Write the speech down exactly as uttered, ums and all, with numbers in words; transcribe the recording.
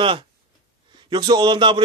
Yoksa oğlanlar buraya.